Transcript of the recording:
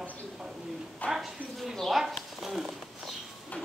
I feel quite really relaxed. Feel really relaxed.